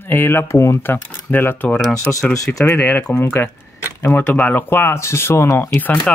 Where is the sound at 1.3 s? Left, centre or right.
Left.